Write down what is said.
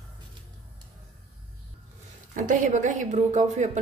आता हे बघा, ही ब्रू कॉफी आपण